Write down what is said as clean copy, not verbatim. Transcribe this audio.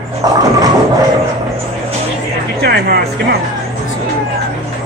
Take your time, Hoss. Come on.